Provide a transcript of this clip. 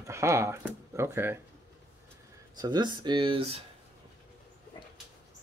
Aha, okay. So this is